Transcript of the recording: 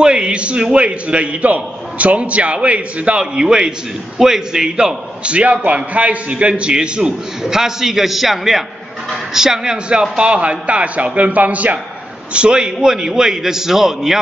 位移是位置的移动，从甲位置到乙位置，位置的移动，只要管开始跟结束，它是一个向量，向量是要包含大小跟方向，所以问你位移的时候，你要。